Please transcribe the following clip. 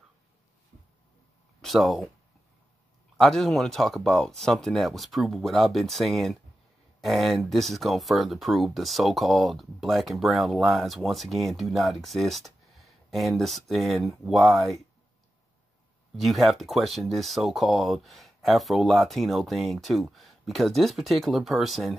So I just want to talk about something that was proven what I've been saying, and this is going to further prove the so-called black and brown lines once again do not exist, and why you have to question this so-called Afro-Latino thing too, because this particular person